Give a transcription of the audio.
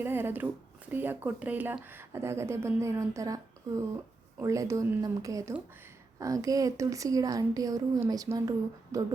ಗಿಡ ಯಾರಾದರೂ ಫ್ರೀಯಾಗಿ ಕೊಟ್ಟರೆ ಇಲ್ಲ ಅದಾಗದೇ ಬಂದು ಏನೋ ಒಂಥರ ಒಳ್ಳೆಯದು ನಂಬಿಕೆ ಅದು. ಹಾಗೇ ತುಳಸಿ ಗಿಡ ಆಂಟಿಯವರು, ನಮ್ಮ ಯಜಮಾನ್ರು ದೊಡ್ಡ.